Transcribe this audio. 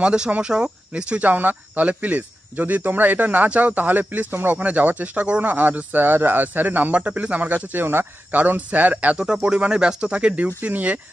তোমাদের সমস্যা হোক, নিশ্চয়ই চাও না। তাহলে প্লিজ যদি তোমরা এটা না চাও তাহলে প্লিজ তোমরা ওখানে যাওয়ার চেষ্টা করো না। আর স্যারের নাম্বারটা প্লিজ আমার কাছে চেও না, কারণ স্যার এতটা পরিমাণে ব্যস্ত থাকে ডিউটি নিয়ে।